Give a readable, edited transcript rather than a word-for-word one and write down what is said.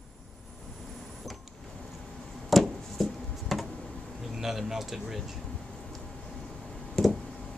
Here's another melted ridge.